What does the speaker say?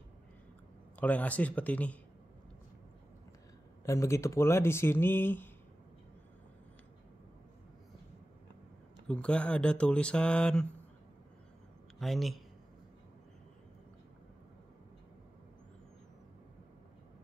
Kalau yang asli seperti ini. Dan begitu pula di sini juga ada tulisan. Nah ini.